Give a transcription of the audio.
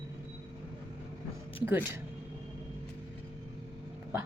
Good.